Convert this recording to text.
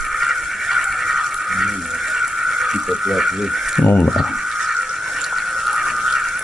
Ну да. Типа плотвы. Ну да.